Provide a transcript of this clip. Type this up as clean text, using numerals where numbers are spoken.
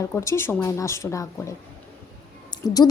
করছি সময় নষ্ট না করে। যদি।